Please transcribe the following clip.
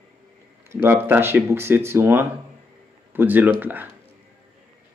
Lè w ap tache bouk sentiwon an pou di lòt la.